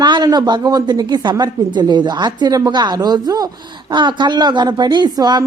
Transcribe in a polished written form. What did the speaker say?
మాలను భగవంతునికి సమర్పించలేదు. ఆశ్చర్యముగా ఆ రోజు కల్లో కనపడి, స్వామి.